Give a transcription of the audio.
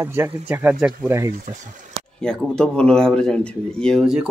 ଜାକ ଜାକ ଜାକ ପୁରା ହେଇଛି ଚାଷ। ୟାକୁ ତ ଭଲ ଭାବରେ ଜାଣିଥିବେ, ଇଏ ହେଉଛି।